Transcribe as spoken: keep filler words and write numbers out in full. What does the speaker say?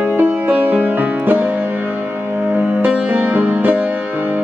(no speech)